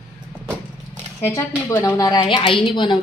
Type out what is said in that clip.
ह्याच्यात मी बनवणार आहे, आईने बनवलं.